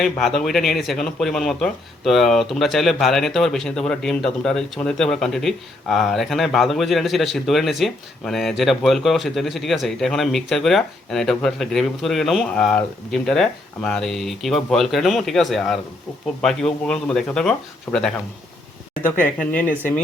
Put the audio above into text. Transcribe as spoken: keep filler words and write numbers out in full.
আমি বাঁধাকপিটা নিয়ে নিয়েছি এখনো পরিমাণ মতো। তো তোমরা চাইলে ভাড়া নিতে পারো, বেশি নিতে পারো, ডিমটা তোমরা ইচ্ছে মতো নিতে পারো কোয়ান্টিটি। আর এখানে বাঁধাকপি যেটা নিয়েছি এটা সিদ্ধ করে নিয়েছি, মানে যেটা বয়েল করে সিদ্ধ নিয়েছি, ঠিক আছে। এটা এখন আমি মিক্সচার করে এটা উপরে একটা গ্রেভি করে নেবো, আর ডিমটারে আমার এই কী করে বয়েল করে নেবো, ঠিক আছে। আর বাকি উপকরণ তোমরা দেখতে থাকো, সবটা দেখাবো। দেখো এখানে নিয়ে নিয়েছি আমি।